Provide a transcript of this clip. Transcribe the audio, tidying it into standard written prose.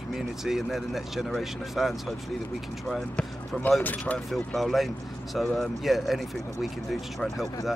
Community, and they're the next generation of fans, hopefully, that we can try and promote and try and fill Plough Lane. So yeah, anything that we can do to try and help with that.